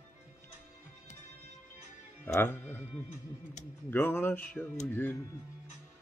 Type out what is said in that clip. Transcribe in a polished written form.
I'm gonna show you.